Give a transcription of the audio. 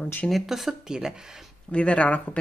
Uncinetto sottile vi verrà una copertina.